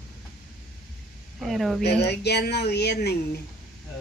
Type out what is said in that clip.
Pero bien. Pero ya no vienen.